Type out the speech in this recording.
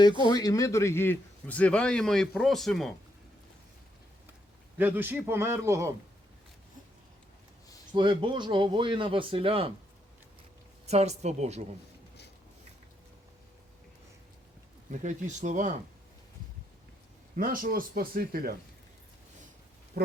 Якого і ми, дорогі, взиваємо і просимо для душі померлого, слуги Божого воїна Василя, Царства Божого. Нехай ті слова нашого Спасителя.